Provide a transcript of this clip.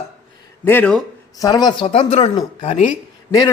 నేను సర్వస్వతంత్రుడును, కానీ నేను.